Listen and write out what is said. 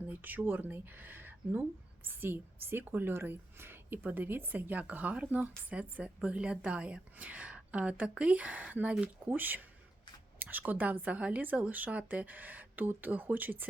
Чорний, ну, всі кольори. І подивіться, як гарно все це виглядає. Такий навіть кущ, шкода взагалі залишати. Тут хочеться.